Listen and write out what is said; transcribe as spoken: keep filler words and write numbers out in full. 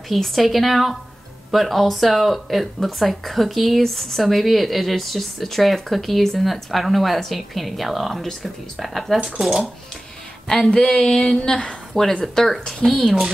Piece taken out, but also it looks like cookies. So maybe it, it is just a tray of cookies, and that's, I don't know why that's painted yellow. I'm just confused by that, but that's cool. And then what is it? thirteen will be.